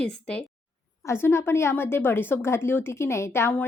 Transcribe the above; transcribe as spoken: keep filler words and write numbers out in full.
शिजते. अजून आपण यामध्ये बडीसोप घातली होती की नाही, त्यामुळे.